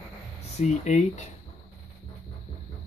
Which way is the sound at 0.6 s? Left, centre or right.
Left.